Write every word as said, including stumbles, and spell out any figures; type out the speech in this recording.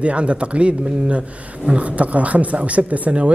عندها تقليد من من خمسة أو ستة سنوات.